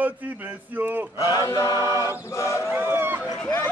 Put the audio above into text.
Tibesio.